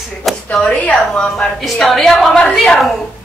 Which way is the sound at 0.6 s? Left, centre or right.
Centre.